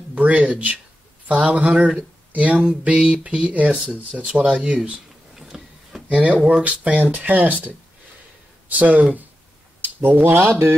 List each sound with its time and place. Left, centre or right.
0.1 s speech: right
2.0 s speech: right
3.0 s speech: centre
5.3 s a sound: centre
6.0 s speech: right